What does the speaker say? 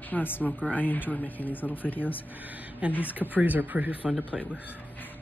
Not a smoker. I enjoy making these little videos, and these capris are pretty fun to play with.